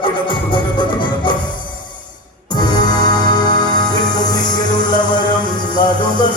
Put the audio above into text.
എട്ടു ദിക്കിലുള്ളവരും.